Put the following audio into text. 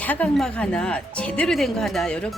사각막 하나 제대로 된 거 하나 여러분.